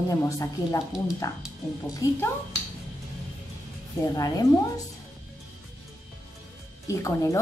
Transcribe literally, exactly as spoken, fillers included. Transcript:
Ponemos aquí en la punta un poquito, cerraremos y con el